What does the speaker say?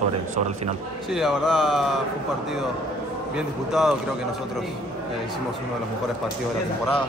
Sobre el final. Sí, la verdad fue un partido bien disputado, creo que nosotros hicimos uno de los mejores partidos de la temporada.